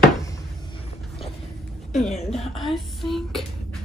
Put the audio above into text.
And I think